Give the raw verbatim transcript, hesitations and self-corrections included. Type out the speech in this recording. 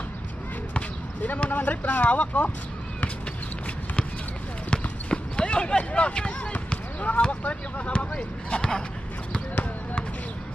Tingnan mo naman, Rip, nangahawak ko. Ayun! Nangahawak to, Rip, yung kasama ko eh.